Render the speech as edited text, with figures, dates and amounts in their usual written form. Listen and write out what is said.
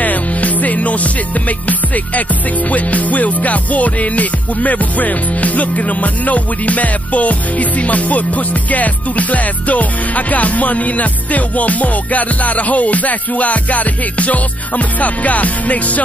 Sitting on shit to make me sick. X6 with wheels got water in it with mirror rims. Look at him, I know what he mad for. He see my foot push the gas through the glass door. I got money and I still want more. Got a lot of hoes, ask you how I gotta hit yours. I'm a top guy, nation.